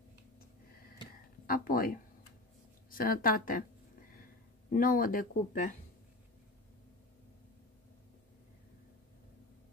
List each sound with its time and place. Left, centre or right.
1.4 s speech: left
4.7 s speech: left